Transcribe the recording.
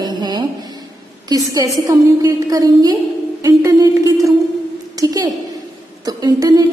हैं, कैसे कम्युनिकेट करेंगे? इंटरनेट के थ्रू, ठीक है। तो इंटरनेट।